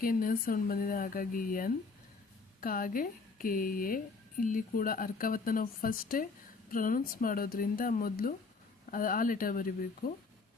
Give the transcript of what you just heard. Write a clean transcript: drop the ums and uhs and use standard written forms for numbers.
ನ ಸೌಂಡ್ ಬಂದಿದೆ, ಹಾಗಾಗಿ ಎನ್. ಕಾಗೆ KA. ಇಲ್ಲಿ ಕೂಡ ಅರ್ಕಾವತ್ನ ನಾವು ಫಸ್ಟೇ ಪ್ರೊನೌನ್ಸ್ ಮಾಡೋದ್ರಿಂದ ಮೊದಲು ಆ ಲೆಟರ್ ಬರಿಬೇಕು.